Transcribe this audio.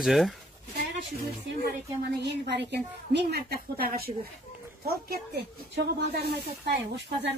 Эже. Кудайга шүгүр, сен бар экен, мына эл бар экен. Миң марта кудайга шүгүр. Толуп кетти. Чогуу балдарым айтып атпайбы, Ош базар.